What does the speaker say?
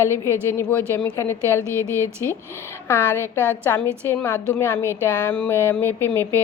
তেলে ভেজে নিব। যে আমি এখানে তেল দিয়ে দিয়েছি, আর একটা চামচের মাধ্যমে আমি এটা মেপে মেপে।